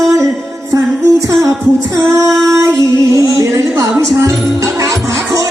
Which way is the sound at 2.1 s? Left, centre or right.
Right.